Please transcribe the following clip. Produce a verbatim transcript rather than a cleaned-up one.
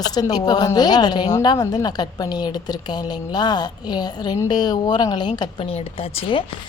இந்த இப்போ வந்து இதை ரெண்டாக வந்து நான் கட் பண்ணி எடுத்திருக்கேன் இல்லைங்களா? ரெண்டு ஓரங்களையும் கட் பண்ணி எடுத்தாச்சு.